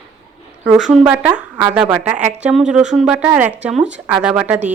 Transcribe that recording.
রসুন বাটা, আদা বাটা, 1 চামচ রসুন বাটা আর 1 চামচ আদা বাটা দিয়ে।